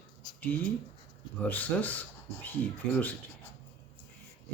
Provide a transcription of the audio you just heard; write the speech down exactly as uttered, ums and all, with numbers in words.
T versus V, velocity.